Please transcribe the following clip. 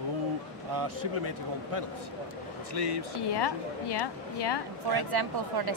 Who are sublimating on panels, sleeves. Yeah. For example, for the